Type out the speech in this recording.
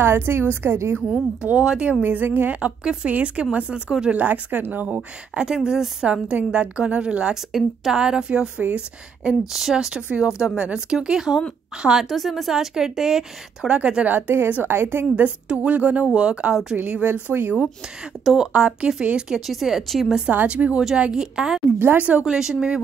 साल से यूज़ कर रही हूँ, बहुत ही अमेजिंग है। आपके फेस के मसल्स को रिलैक्स करना हो, I think this is something that gonna relax entire of your face in just few of the minutes, क्योंकि हम हाथों से मसाज करते हैं थोड़ा कतराते हैं। So I think this tool gonna work out really well for you. तो आपके फेस की अच्छी से अच्छी मसाज भी हो जाएगी and blood circulation में भी।